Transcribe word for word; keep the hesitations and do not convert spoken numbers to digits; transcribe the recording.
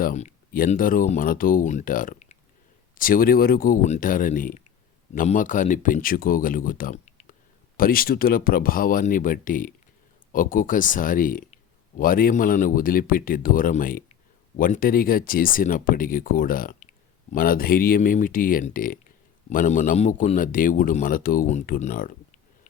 ఎందరో మనతో ఉంటారు, చివరి వరకు ఉంటారని నమ్మకాన్ని పెంచుకోగలుగుతాం. పరిస్థితుల ప్రభావాన్ని బట్టి ఒక్కొక్కసారి వారే మనను వదిలిపెట్టి దూరమై ఒంటరిగా చేసినప్పటికీ కూడా మన ధైర్యమేమిటి అంటే మనము నమ్ముకున్న దేవుడు మనతో ఉంటున్నాడు.